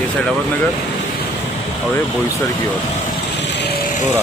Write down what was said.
ये साइड अवधनगर और ये बोईसर की ओर। दो।